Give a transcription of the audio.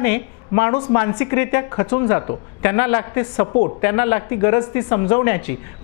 माणूस मानसिकरित्या खचून जातो. त्यांना लागते सपोर्ट, त्यांना लागती गरज ती समजवण्याची.